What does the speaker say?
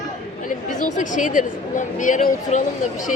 Hani biz olsak şey deriz, ulan bir yere oturalım da bir şey.